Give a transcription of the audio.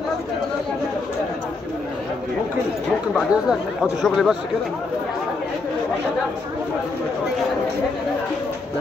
ممكن بعد اذنك حط شغلي بس كده.